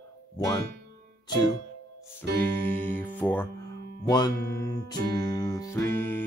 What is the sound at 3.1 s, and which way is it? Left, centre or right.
Speech, centre.